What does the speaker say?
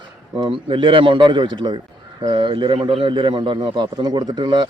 വലിയൊരു എമൗണ്ടാണ് ചോദിച്ചിട്ടുള്ളത്. വലിയൊരു എമൗണ്ട് പറഞ്ഞാൽ വലിയൊരു എമൗണ്ടായിരുന്നു. അപ്പോൾ അത്രയൊന്നും കൊടുത്തിട്ടുള്ള.